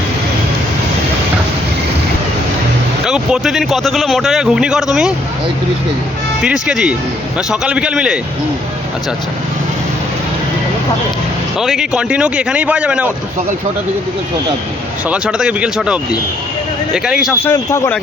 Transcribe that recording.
কাকু, প্রতিদিন কতগুলো মটরের ঘুগনি করো তুমি? ওই 30 কেজি। 30 কেজি, মানে সকাল বিকাল মিলে? আচ্ছা আচ্ছা। তোমাকে কি কন্টিনিউ কি এখানেই পাওয়া যাবে না? সকাল 6টা থেকে বিকেল 6টা অবধি। সকাল 6টা থেকে বিকেল 6টা অবধি। এখানে কি সবসময় থাকো না?